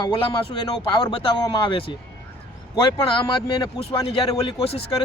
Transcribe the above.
ઓલામાં છું, એનો પાવર બતાવવામાં આવે છે. કોઈ પણ આમ આદમી એને પૂછવાની જ્યારે ઓલી કોશિશ કરે.